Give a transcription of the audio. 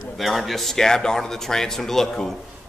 They aren't just scabbed onto the transom to look cool.